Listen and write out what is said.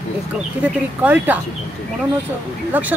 एक कितें तरी कळटा म्हणूनच लक्ष.